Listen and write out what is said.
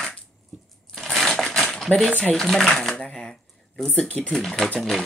ไม่ได้ใช้เขามานานแล้วนะคะ รู้สึกคิดถึงเขาจังเลย